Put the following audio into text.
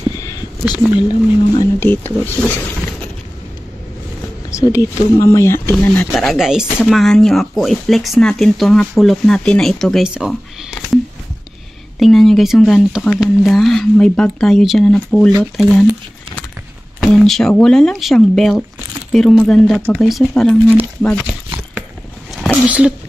Tapos may mga ano dito, guys. So dito mamaya tingnan natin. Tara guys, samahan niyo ako. I-flex natin to nga pulot natin na ito, guys, oh. Tingnan niyo guys kung gaano to kaganda. May bag tayo dyan na napulot. Ayan. Ayan siya. Wala lang siyang belt. Pero maganda pa guys. Oh, parang bag. Ay, buslot.